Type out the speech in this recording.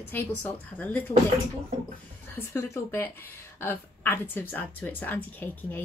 The table salt has a little bit of additives added to it, so anti-caking